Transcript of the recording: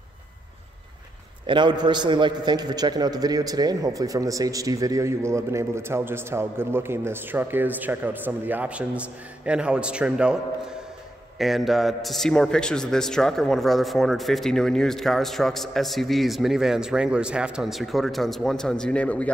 And I would personally like to thank you for checking out the video today, and hopefully from this HD video you will have been able to tell just how good looking this truck is, check out some of the options and how it's trimmed out. And to see more pictures of this truck or one of our other 450 new and used cars, trucks, SUVs, minivans, Wranglers, half tons, three-quarter tons, one tons, you name it, we got.